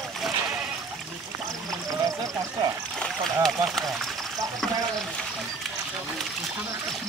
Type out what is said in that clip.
হ্যাঁ, পাঁচটা।